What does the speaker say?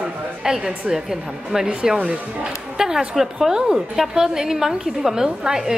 Al den tid, jeg har kendt ham. Må jeg lige sige ordentligt. Den har jeg sgu da prøvet. Jeg har prøvet den inde i Monkey, du var med. Nej,